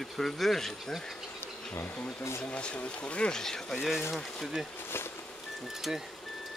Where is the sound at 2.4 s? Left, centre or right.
Left.